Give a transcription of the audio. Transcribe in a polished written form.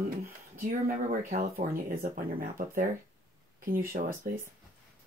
Do you remember where California is up on your map up there? Can you show us, please?